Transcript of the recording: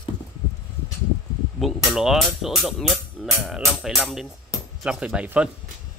Bụng của nó chỗ rộng nhất là 5,5 đến 5,7 phân.